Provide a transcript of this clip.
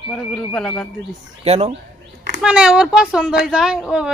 বড় গরু পালা বাদ দিয়ে দিচ্ছি। কেন? মানে ওর পছন্দ হয়ে যায়, ও।